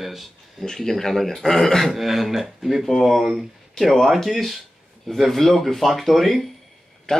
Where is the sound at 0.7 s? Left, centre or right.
Centre.